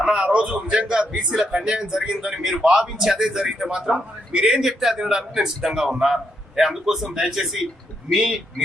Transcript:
అన్న, ఆ రోజు నిజంగా బీసీలకు అన్యాయం జరిగిందని మీరు భావించి అదే జరిగితే మాత్రం మీరేం చెప్తే అది వినడానికి నేను సిద్ధంగా ఉన్నా. అందుకోసం దయచేసి మీ